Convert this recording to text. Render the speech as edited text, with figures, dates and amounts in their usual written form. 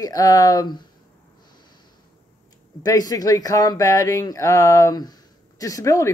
Basically combating disability.